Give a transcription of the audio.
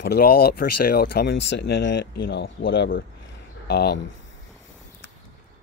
Put it all up for sale, come and sitting in it, you know, whatever.